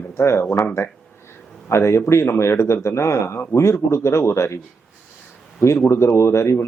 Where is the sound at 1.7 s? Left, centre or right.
Left.